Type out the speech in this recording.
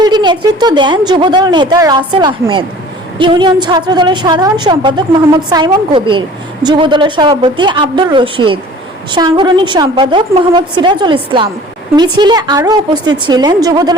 মিছিলটি নেতৃত্ব দেন যুবদল নেতা রাসেল আহমেদ, ইউনিয়ন ছাত্রদলের সাধারণ সম্পাদক মোহাম্মদ সাইমন কবির, যুবদলের সভাপতি আব্দুর রশিদ, সাংগঠনিক সম্পাদক মোহাম্মদ সিরাজুল ইসলাম। মিছিলে আরও উপস্থিত ছিলেন যুবদলের।